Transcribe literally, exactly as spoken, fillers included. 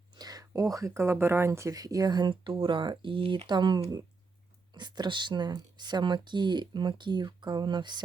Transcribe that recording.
Ох, і колаборантів, і агентура, і там страшне. Вся Макі... Макіївка, вона вся.